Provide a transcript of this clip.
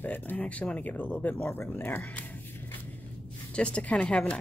But I actually want to give it a little bit more room there, just to kind of have an